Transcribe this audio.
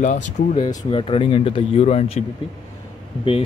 Last 2 days we are trading into the Euro and GBP.